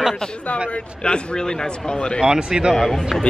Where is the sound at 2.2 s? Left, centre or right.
Centre.